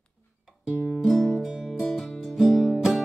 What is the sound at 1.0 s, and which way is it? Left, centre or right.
Music, centre.